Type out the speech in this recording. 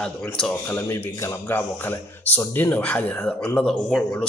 Aad cunto oo kale, maybe galabgaab oo kale. So dinner waxaa la yidhahdaa cunada ugu culus.